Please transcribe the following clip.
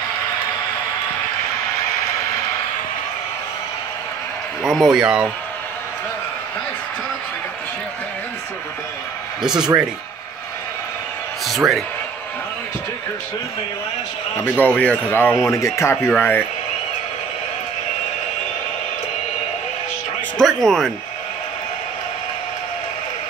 One more, y'all. Nice touch. They got the champagne and the silver bullet. This is ready. This is ready. Alex Dickerson, the last. Let me go over here because I don't want to get copyrighted. Strike one.